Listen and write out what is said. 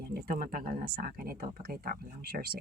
Ito matagal na sa akin ito. Pakita ko lang share sa